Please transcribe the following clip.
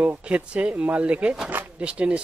खेत से माल लेके डेस्टिनेशन।